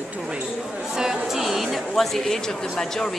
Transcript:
To reign. 13 was the age of the majority.